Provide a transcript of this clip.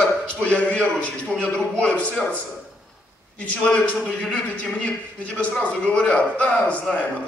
Что я верующий, что у меня другое в сердце. И человек что-то юлит и темнит, и тебе сразу говорят: да, знаем это.